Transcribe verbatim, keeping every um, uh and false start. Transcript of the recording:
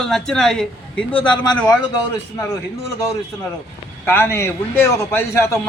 నచ్చినాయి. హిందూ ధర్మాన్ని వాళ్ళు గౌరవిస్తున్నారు, హిందువులు గౌరవిస్తున్నారు. కానీ ఉండే ఒక పది శాతం.